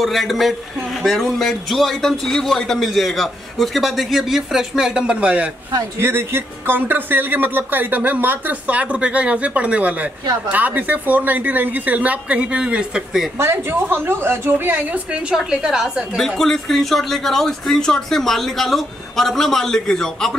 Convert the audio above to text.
Red mat, maroon mat, जो item चाहिए वो आइटम मिल जाएगा। उसके बाद देखिए अब ये फ्रेश में आइटम बनवाया है। हाँ जी। ये देखिए काउंटर सेल के मतलब का आइटम है, मात्र 60 रुपए का यहाँ से पड़ने वाला है। क्या बात। आप इसे 499 की सेल में आप कहीं पे भी बेच सकते हैं। मतलब जो हम लोग जो भी आएंगे स्क्रीनशॉट लेकर आ सकते हैं। बिल्कुल स्क्रीनशॉट लेकर आओ, स्क्रीनशॉट से माल निकालो और अपना माल लेके जाओ। अपने।